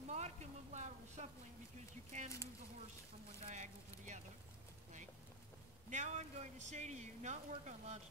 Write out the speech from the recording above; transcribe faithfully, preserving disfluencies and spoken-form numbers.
Modicum of lateral shuffling because you can move the horse from one diagonal to the other. Right? Now I'm going to say to you, not work on launch.